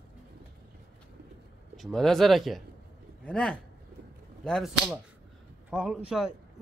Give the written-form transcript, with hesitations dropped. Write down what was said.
Jumanazar aka. Mana. Labi sola. Xohla o'sha.